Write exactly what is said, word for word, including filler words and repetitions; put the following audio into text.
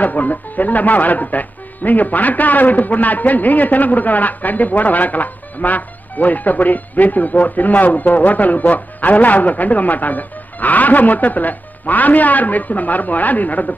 பொண்ணு செல்லமா வளர்த்துட்டேன். நீங்க பணக்கார வீட்டு பொண்ணாச்சே, நீங்க செல்லம் கொடுக்க வேணாம், கண்டிப்போட வளர்க்கலாம். அம்மா, ஓ இஷ்டப்படி பீச்சுக்கு போ, சினிமாவுக்கு போ, ஹோட்டலுக்கு போ, அதெல்லாம் அவங்க கண்டுக்க மாட்டாங்க. ஆக மொத்தத்துல மாமியார் மெச்சின மருமகளா நீ நடந்து.